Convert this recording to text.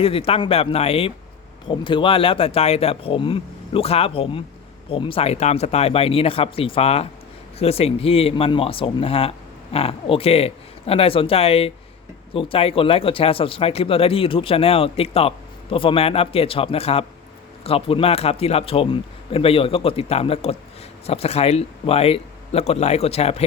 จะติดตั้งแบบไหน ผมถือว่าแล้วแต่ใจแต่ผมลูกค้าผมใส่ตามสไตล์ใบนี้นะครับ สีฟ้าคือสิ่งที่มันเหมาะสมนะฮะ โอเคท่านใดสนใจ ถูกใจกดไลค์กดแชร์ subscribe คลิปเราได้ที่ YouTube Channel TikTok Performance Upgrade Shop นะครับ ขอบคุณมากครับที่รับชมเป็นประโยชน์ก็กดติดตามและกด subscribe ไว้ และกดไลค์กดแชร์เพจ